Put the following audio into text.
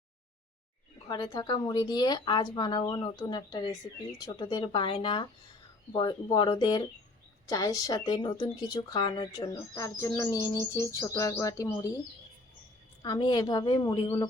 ঘরে থাকা মুড়ি দিয়ে আজ বানাবো নতুন একটা রেসিপি, ছোটদের বায়না, বড়দের চায়ের সাথে নতুন কিছু খাওয়ানোর জন্য। তার জন্য নিয়ে নিয়েছি ছোটো এক বাটি মুড়ি। আমি এভাবে মুড়িগুলো।